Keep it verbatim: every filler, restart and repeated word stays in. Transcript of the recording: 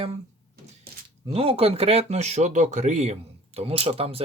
Ну, конкретно щодо Криму. Тому що там.